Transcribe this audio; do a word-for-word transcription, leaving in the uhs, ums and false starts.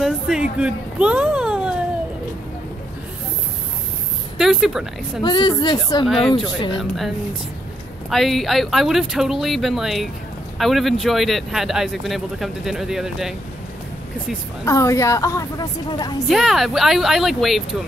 Say goodbye. They're super nice and super What is this chill, and I enjoy them. And I, I, I would have totally been like, I would have enjoyed it had Isaac been able to come to dinner the other day, because he's fun. Oh yeah. Oh, I forgot to say bye to Isaac. Yeah, I, I like waved to him.